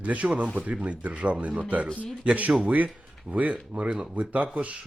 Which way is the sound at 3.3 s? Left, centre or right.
Right.